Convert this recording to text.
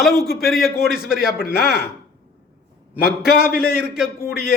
அளவுக்கு பெரிய கோடீஸ்வரி அப்படின்னா மக்காவிலே இருக்கக்கூடிய